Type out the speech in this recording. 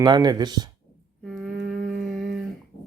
Bunlar nedir?